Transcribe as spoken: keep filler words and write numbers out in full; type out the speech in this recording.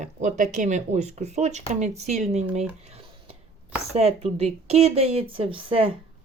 Отакими ось кусочками цільними. Все туди кидається, все.